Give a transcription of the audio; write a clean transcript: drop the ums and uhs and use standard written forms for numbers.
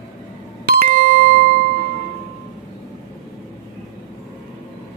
(no speech)